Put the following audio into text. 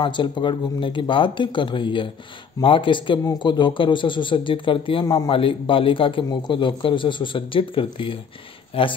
आंचल पकड़ घूमने की बात कर रही है। माँ किसके मुंह को धोकर उसे सुसज्जित करती है? माँ बालिका के मुंह को धोकर उसे सुसज्जित करती है। ऐसे।